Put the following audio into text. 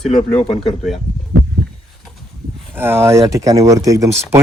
Silver play open करतो या ठिकाणी वरती एकदम स्पंज.